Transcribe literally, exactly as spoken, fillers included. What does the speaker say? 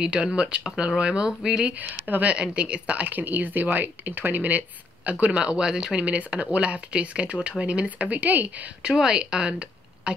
Done much of NaNoWriMo really. If I've learned anything, it's that I can easily write in twenty minutes, a good amount of words in twenty minutes, and all I have to do is schedule twenty minutes every day to write, and I